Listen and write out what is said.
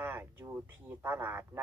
ຢູ່ທີ່ຕະຫຼາດໃ